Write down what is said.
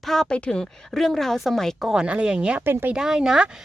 ภาพไปถึงเรื่องราวสมัยก่อนอะไรอย่างเงี้ยเป็นไปได้นะ